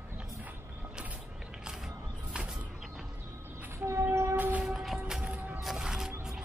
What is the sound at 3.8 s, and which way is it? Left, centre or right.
Train, right.